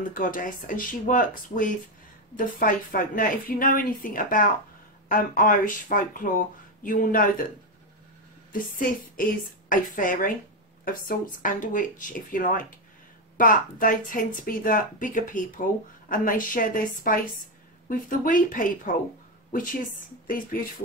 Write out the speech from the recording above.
The goddess, and she works with the Fae folk. Now, if you know anything about Irish folklore, you will know that the Sidhe is a fairy of sorts and a witch, if you like, but they tend to be the bigger people and they share their space with the wee people, which is these beautiful.